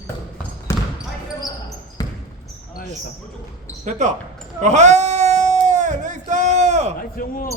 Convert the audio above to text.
아, 됐다. 됐다. 어헤이! 레이스타! 나이스 정우.